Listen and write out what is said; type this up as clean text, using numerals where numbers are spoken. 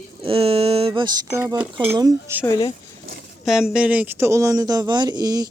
Başka bakalım. Şöyle pembe renkte olanı da var. İyi.